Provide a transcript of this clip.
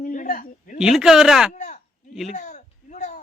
இழுக்க வர்றா, இழுக்க.